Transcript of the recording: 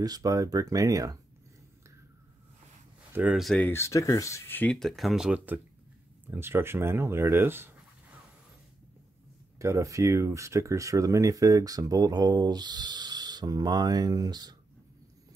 Produced by Brickmania. There is a sticker sheet that comes with the instruction manual. There it is. Got a few stickers for the minifigs, some bullet holes, some mines.